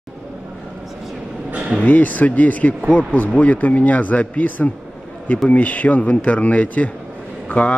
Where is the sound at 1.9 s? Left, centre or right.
Left.